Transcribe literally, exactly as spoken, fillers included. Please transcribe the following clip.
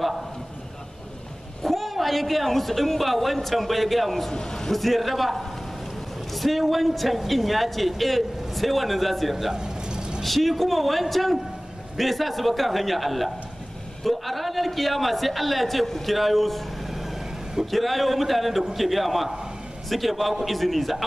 Ba. Kowa ya gaya musu in ba wancan ba ya gaya musu, ba su yarda ba. Sai wancan in ya ce eh, sai wannan za su yarda. Shi kuma wancan bai sa su ba kan hanya Allah. To a ranar kiyama sai Allah ya ce ku kirayo su, ku kirayo mutanen da kuke gaya ma suke ba ku izini za.